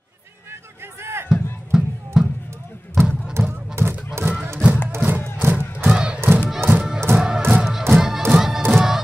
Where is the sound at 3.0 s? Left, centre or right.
Right.